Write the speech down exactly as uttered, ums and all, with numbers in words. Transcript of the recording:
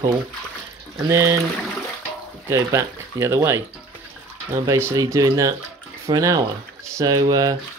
Pull, and then go back the other way. I'm basically doing that for an hour. So uh,